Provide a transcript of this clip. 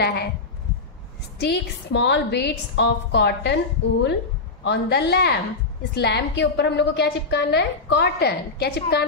है। Stick small bits of cotton wool on the lamp. इस lamp के ऊपर हम लोग को क्या चिपकाना है? कॉटन। क्या चिपकाना?